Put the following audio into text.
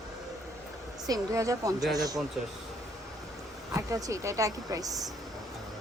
Same 2050। 2050। একটা আছে এটা, এটা একই প্রাইস।